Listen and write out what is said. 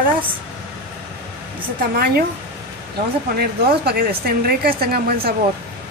De ese tamaño. Le vamos a poner dos para que estén ricas, tengan buen sabor.